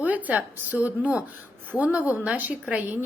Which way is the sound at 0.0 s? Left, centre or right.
Right.